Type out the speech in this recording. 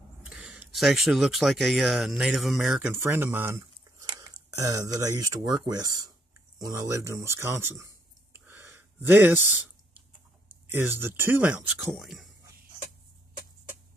This actually looks like a Native American friend of mine that I used to work with when I lived in Wisconsin. This is the 2-ounce coin.